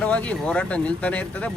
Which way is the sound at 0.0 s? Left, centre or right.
Centre.